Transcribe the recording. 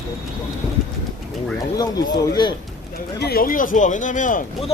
오, 야구장도 있어. 이게 여기가 좋아. 왜냐면.